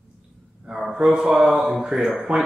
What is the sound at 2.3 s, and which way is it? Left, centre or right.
Speech, right.